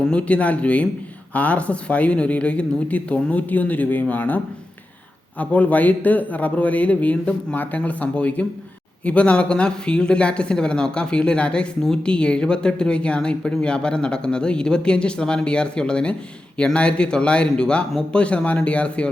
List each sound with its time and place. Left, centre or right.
0.0 s a man's voice: left
5.4 s a man's voice: left